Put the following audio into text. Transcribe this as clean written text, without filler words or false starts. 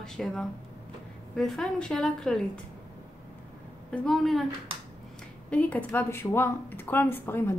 7, ולפנינו שאלה כללית. אז בואו נראה. ריקי כתבה בשורה את כל המספרים.